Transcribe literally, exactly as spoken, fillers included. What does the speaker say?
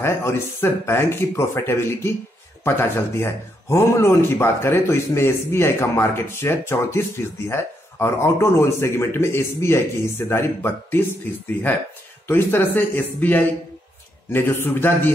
है और इससे बैंक की प्रॉफिटेबिलिटी पता चलती है। होम लोन की बात करें तो इसमें S B I का मार्केट शेयर चौंतीस फीसदी है और auto loan segment में S B I की हिस्सेदारी बत्तीस फीसदी है। तो इस तरह से S B I ने जो सुविधा दी।